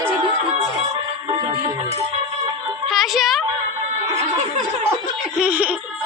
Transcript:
হাসো।